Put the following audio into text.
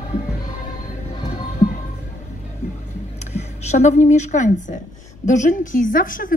Szanowni mieszkańcy, dożynki zawsze